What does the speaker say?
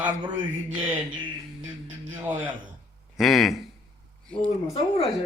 O vurmasa vuracak.